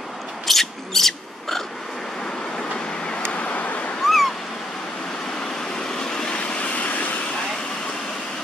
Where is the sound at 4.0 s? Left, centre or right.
Centre.